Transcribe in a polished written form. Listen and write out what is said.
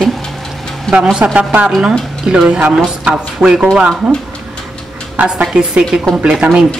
Vamos a taparlo y lo dejamos a fuego bajo hasta que seque completamente.